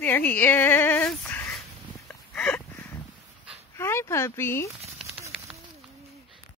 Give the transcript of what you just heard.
There he is. Hi, puppy.